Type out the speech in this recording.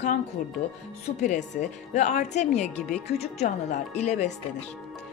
Kan kurdu, su piresi ve artemia gibi küçük canlılar ile beslenir.